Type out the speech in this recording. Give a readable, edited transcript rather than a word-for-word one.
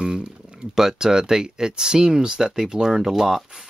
But it seems that they've learned a lot.